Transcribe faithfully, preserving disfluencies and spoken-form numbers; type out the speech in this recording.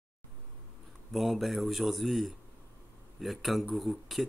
Bon ben aujourd'hui, le kangourou kit.